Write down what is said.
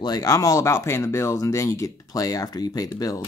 Like, I'm all about paying the bills, and then you get to play after you pay the bills.